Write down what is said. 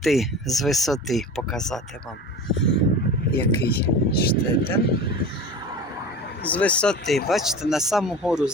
З висоти показати вам, який Штеттин. З висоти, бачите, на саму гору.